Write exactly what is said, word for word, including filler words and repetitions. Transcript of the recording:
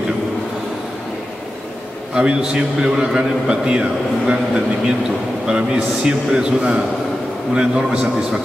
Ha habido siempre una gran empatía, un gran entendimiento. Para mí siempre es una, una enorme satisfacción.